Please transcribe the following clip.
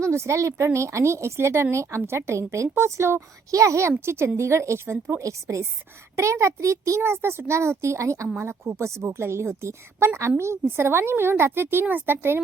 दुसऱ्या लिफ्टने आणि एक्सलेटरने आमच्या ट्रेनपर्यंत पोहोचलो. ही आहे आमची चंदीगड यशवंतपूर एक्सप्रेस. ट्रेन रात्री 3 वाजता सुटणार होती आणि आम्हाला खूपच भूक लागली होती, पण आम्ही सर्वांनी मिळून रात्री 3 वाजता ट्रेन.